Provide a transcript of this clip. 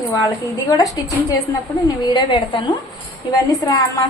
వాళ్ళకి ఇది కూడా స్టిచ్చింగ్ చేసినప్పుడు నేను వీడియో పెడతాను. ఇవన్నీ శ్రావణ.